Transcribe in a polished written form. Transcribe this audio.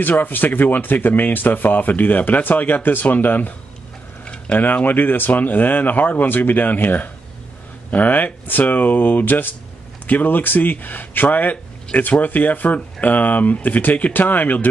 These are off for stick if you want to take the main stuff off and do that. But that's how I got this one done. And now I'm going to do this one, and then the hard ones are going to be down here. Alright, so just give it a look-see, try it. It's worth the effort. If you take your time, you'll do